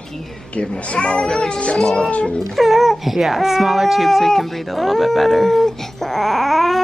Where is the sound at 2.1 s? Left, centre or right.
Left.